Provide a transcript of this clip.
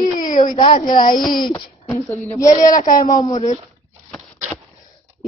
Uitați-l aici. Nu să vină. El e ăla care m-a omorât.